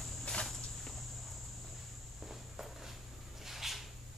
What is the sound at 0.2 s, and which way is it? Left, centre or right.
Walk, left.